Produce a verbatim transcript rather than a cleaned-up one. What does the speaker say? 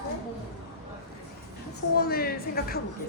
소원을 생각하고 계세요.